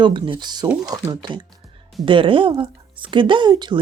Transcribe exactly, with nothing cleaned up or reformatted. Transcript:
Щоб не всохнути, дерева скидають.